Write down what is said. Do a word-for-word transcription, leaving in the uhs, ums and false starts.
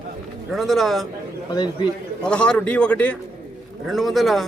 రెండు వందల పదహైదు పి పదహారు డి ఒకటి, రెండు వందల.